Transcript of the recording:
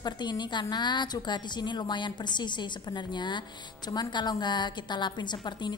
Seperti ini karena juga di sini lumayan bersih sih sebenarnya. Cuman kalau nggak kita lapin seperti ini.